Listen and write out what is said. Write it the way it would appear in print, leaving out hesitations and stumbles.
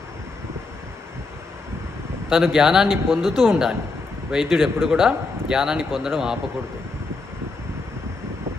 తను జ్ఞానాన్ని పొందుతూ ఉండాలి. వైద్యుడు ఎప్పుడు కూడా జ్ఞానాన్ని పొందడం ఆపకూడదు.